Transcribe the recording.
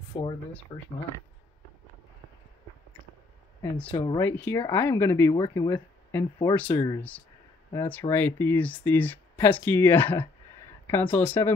For this first month. And so right here, I am going to be working with Enforcers. That's right, these pesky Consul 7.